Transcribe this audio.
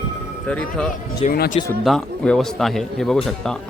तर इथं जेवणाची सुद्धा व्यवस्था आहे, हे बघू शकता.